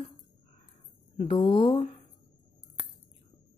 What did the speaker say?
2।